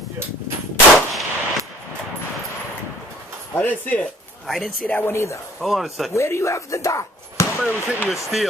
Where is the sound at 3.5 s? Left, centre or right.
Left.